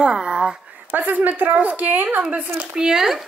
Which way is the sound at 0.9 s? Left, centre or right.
Right.